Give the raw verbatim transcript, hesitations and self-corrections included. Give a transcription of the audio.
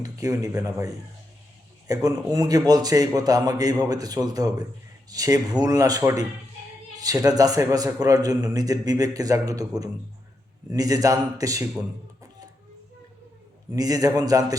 কেউ নিবে না ভাই। এখন উমুকে বলছে এই কথা, আমাকে এইভাবে তো চলতে হবে, সে ভুল না সঠিক সেটা যাচাই বাছাই করার জন্য নিজের বিবেককে জাগ্রত করুন, নিজে জানতে শিখুন। নিজে যখন জানতে।